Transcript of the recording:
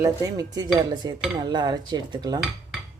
எல்லாத்தையும் மிக்சி ஜாரில் சேர்த்து நல்லா அரைச்சி எடுத்துக்கலாம்.